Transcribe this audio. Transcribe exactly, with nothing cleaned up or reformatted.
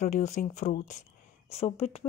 Producing fruits. So between